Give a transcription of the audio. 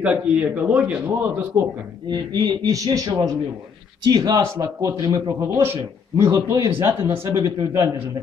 Как и экология, но за скобками. І ще що важливо, ті гасла, котрі ми проголошуємо, ми готові взяти на себе відповідальність за них.